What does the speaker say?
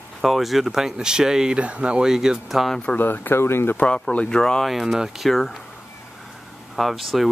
It's always good to paint in the shade. That way you give time for the coating to properly dry and cure. Obviously,